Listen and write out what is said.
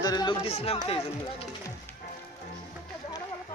লোক দিছিলাম তো এই জন্য আর কি।